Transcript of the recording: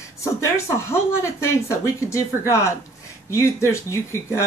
So there's a whole lot of things that we could do for God. You could go.